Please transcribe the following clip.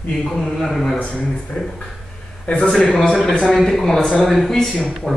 Bien común en la remodelación en esta época. A esta se le conoce precisamente como la sala del juicio o